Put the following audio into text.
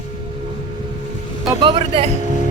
ಒಬ್ಬೊಬ್ರದ್ದೇ.